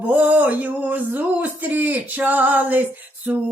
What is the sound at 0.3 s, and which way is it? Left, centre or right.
Music, right.